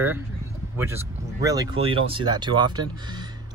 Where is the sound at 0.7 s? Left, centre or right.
Centre.